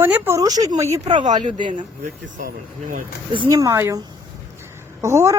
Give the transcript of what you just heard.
Вони порушують мої права людини. Які саме? Знімайте. Знімаю. Город.